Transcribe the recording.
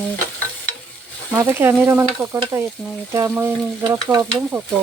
माझा कॅमेरा मला पकडता येत नाही, त्यामुळे जरा प्रॉब्लेम होतो.